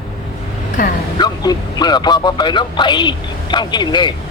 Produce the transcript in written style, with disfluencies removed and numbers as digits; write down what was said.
ค่ะ ลงคลิปเมื่อพอไปลงไปทั้งทีมเลย